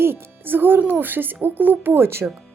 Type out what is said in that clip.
Згорнувшись у клубочок.